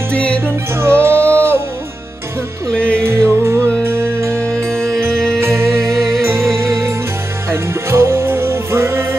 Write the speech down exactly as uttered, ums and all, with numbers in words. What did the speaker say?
Didn't throw the clay away. And over.